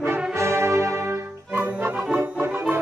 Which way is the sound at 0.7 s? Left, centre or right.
Right.